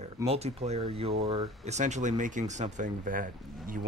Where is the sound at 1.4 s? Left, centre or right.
Centre.